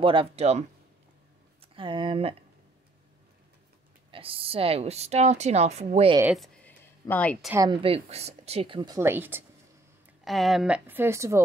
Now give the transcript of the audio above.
What I've done. So starting off with my 10 books to complete. First of all,